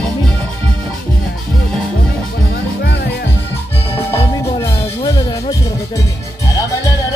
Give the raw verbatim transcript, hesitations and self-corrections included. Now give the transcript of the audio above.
Domingo. Domingo por la madrugada ya. Domingo a las nueve de la noche creo que termina. Para bailar.